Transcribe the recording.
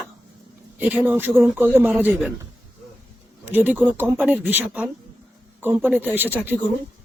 এখানে অংশগ্রহণ করলে মারা যাইবেন। যদি কোনো কোম্পানির ভিসা পান, কোম্পানিতে এসে চাকরি করুন।